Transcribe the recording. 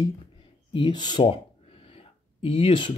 E só. E isso.